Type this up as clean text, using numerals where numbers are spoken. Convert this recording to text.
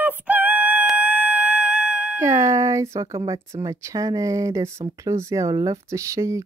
Guys, welcome back to my channel. There's some clothes here I would love to show you.